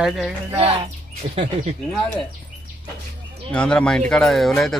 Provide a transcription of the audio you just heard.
మేమందరం మా ఇంటికాడ ఎవరైతే.